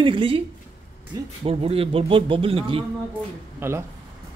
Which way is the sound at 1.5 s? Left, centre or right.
Right.